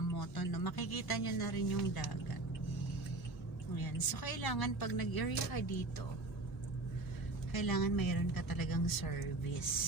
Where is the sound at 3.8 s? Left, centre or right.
Left.